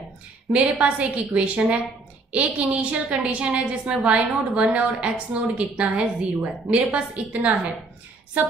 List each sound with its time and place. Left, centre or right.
0.5 s a woman's voice: centre